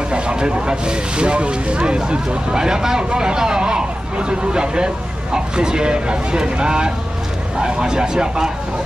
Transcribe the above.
小咖啡比较济， 9914499。来，250都来到了哈，秘书猪脚圈，好，谢谢，感谢你们。来，往下下巴。